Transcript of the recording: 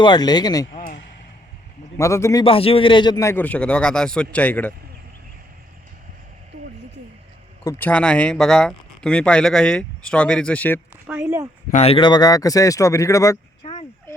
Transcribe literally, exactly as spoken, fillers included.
वाढले आहे की नाही? मग आता तुम्ही भाजी वगैरे याच्यात नाही करू शकत. बघा, आता स्वच्छ आहे इकडं, खूप छान आहे. बघा, तुम्ही पाहिलं का हे स्ट्रॉबेरीचं शेत? पाहिलं. हां, इकडं बघा, कसं आहे स्ट्रॉबेरी. इकडं बघ. छान.